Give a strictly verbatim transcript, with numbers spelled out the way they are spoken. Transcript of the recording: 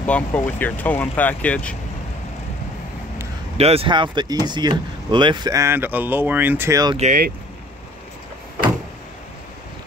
Bumper with your towing package. Does have the easy lift and a lowering tailgate.